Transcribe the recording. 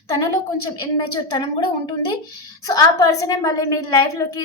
తనలో కొంచెం ఇమ్మెచ్యూర్ తనం కూడా ఉంటుంది. సో ఆ పర్సనే మళ్ళీ మీ లైఫ్లోకి.